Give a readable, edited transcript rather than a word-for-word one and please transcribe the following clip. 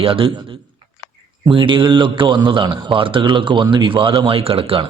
അത് മീഡിയകളിലൊക്കെ വന്നതാണ്, വാർത്തകളിലൊക്കെ വന്ന് വിവാദമായി കിടക്കുകയാണ്.